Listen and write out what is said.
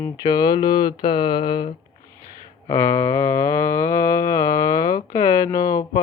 চঞ্চলতা কেন?